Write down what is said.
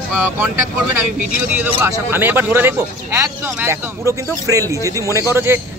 Contact করবেন, আমি video দিয়ে দেবো আশা করি। আমি একবার ধরে দেখবো? একদম। একদম। পুরো কিন্তু ফ্রেন্ডলি। যদি মনে করো যে